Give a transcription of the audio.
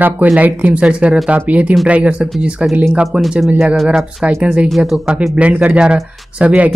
आप कोई light theme search कर रहे हो तो आप ये थीम ट्राई कर सकते हो, जिसका कि लिंक आपको नीचे मिल जाएगा। अगर आप इसका आइकन देखिएगा तो काफ़ी ब्लेंड कर जा रहा है, सभी आइकन।